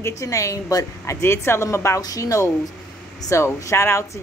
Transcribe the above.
Get your name, but I did tell them about SheKnows. So shout out to